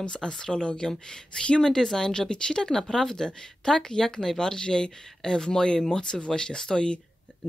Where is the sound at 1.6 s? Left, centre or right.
Left.